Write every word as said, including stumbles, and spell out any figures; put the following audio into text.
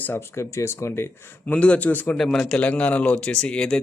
Subscribe చేసుకోండి. ముందుగా చూసుకుంటే మన తెలంగాణలో వచ్చేసి ఏదైతే.